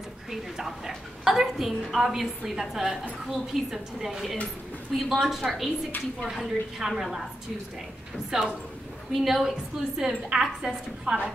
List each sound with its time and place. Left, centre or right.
0.7 s a woman's voice: centre
8.3 s a woman's voice: centre
11.1 s a woman's voice: right